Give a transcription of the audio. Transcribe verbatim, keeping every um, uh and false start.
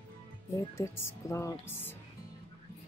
Latex gloves.